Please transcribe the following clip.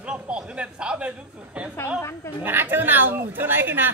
Ngã chỗ nào ngủ chỗ đấy nè.